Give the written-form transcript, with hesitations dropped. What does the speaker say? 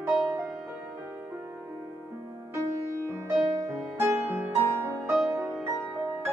(no speech)